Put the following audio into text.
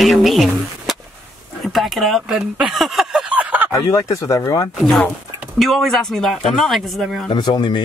Do you mean? Back it up and... Are you like this with everyone? No. You always ask me that. I'm not like this with everyone. And it's only me?